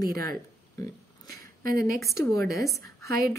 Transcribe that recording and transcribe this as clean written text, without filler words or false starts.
Niral. And the next word is